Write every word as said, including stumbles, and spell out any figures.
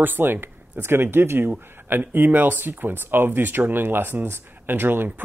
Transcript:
First link is gonna give you an email sequence of these journaling lessons and journaling